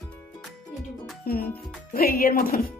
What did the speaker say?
ওই ইয়ের মতন।